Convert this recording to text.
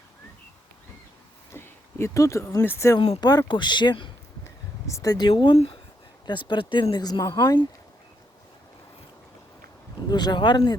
І тут в місцевому парку ще стадіон для спортивних змагань. Дуже гарний.